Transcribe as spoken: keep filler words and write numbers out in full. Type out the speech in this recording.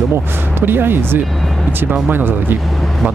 ども、とりあえず一番前の座席、